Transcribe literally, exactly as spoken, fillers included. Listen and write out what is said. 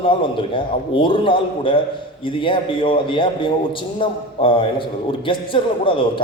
நாள் வந்திருக்கேன். ஒரு நாள் கூட இது ஏன் அப்படியோ அது ஏன் அப்படியோ ஒரு சின்ன ஆஹ், என்ன சொல்கிறது, ஒரு கெஸ்டரில் கூட அதை ஒரு.